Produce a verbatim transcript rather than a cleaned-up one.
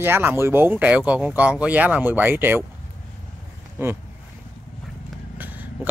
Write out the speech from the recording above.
Giá là mười bốn triệu, còn con con có giá là mười bảy triệu. Ừ.